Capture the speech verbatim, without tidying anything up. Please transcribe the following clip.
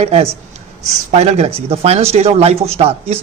As spiral galaxy. The final stage of life of star is.